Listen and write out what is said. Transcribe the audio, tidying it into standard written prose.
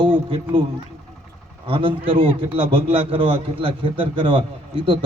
કેટલું આનંદ કરવો, કેટલા બંગલા કરવા, કેટલા ખેતર કરવા, એ તો.